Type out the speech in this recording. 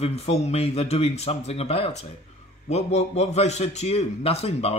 Informed me they're doing something about it. What have they said to you? Nothing by